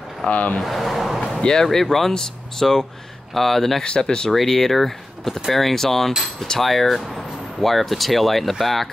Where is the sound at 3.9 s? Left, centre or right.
Centre.